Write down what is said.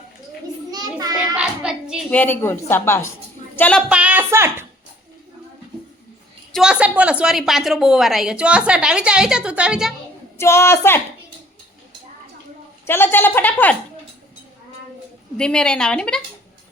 20 ને 5 25. Very good, શાબાશ. ચલો, 65, 64 બોલો. સોરી, પાંચરો બહુ વાર આવી ગયો. 64. આવી જા, આવી જા, તું તો આવી જા. 64. ચલો ચલો, ફટાફટ, ધીમે રહીને આવે ને બેટા.